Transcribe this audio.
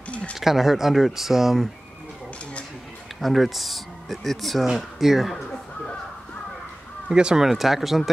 It's kind of hurt under its ear. I guess from an attack or something.